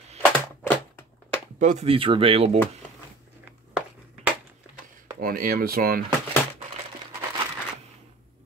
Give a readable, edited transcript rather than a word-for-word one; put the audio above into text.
Both of these are available on Amazon.